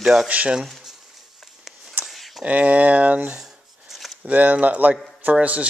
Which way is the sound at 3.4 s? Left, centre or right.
Centre.